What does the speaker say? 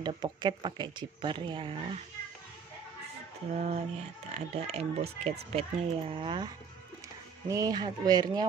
Ada pocket pakai zipper ya. Tuh, lihat ada emboss Kate Spade-nya ya. Ini hardware-nya.